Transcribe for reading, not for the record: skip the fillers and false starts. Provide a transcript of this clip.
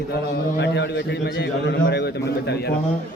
કાઠિયાવાડી વેચણીમાં જાય, કોનો નંબર આવ્યો તમને બતાવી. હાલો.